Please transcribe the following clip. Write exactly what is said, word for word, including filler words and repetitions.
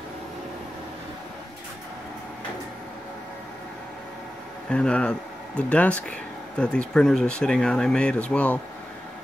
And uh, the desk that these printers are sitting on I made as well.